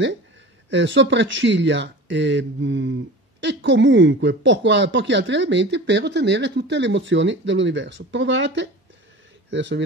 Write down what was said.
Sopracciglia e comunque pochi altri elementi per ottenere tutte le emozioni dell'universo. Provate, adesso vi